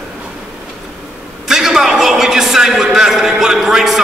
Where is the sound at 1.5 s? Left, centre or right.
Centre.